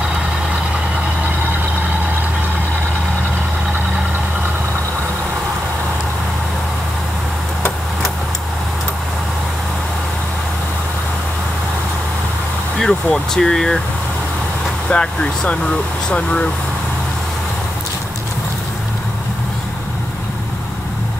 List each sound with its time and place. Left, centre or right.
12.7 s speech: centre
14.9 s speech: centre